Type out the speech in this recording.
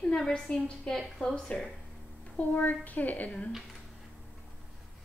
Never seemed to get closer. Poor kitten.